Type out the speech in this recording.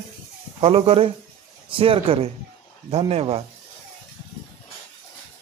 Follow करें, share करें। धन्यवाद।